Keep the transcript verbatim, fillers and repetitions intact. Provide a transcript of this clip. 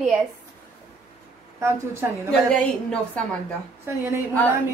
Yes. Talk to Shani. You eat enough, Samantha. Shani, you eat more than me.